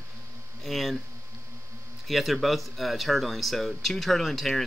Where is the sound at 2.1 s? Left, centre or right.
Centre.